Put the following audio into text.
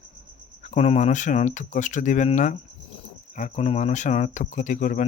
কোনো মানুষের অনর্থক কষ্ট দিবেন না, আর কোনো মানুষের অনর্থক ক্ষতি করবেন।